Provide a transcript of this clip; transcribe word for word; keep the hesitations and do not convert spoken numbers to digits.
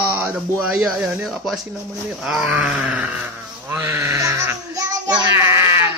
Ada buaya ya. Ini apa sih namanya ini? Ah. Jangan, jangan, jangan.